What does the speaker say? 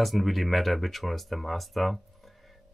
Doesn't really matter which one is the master.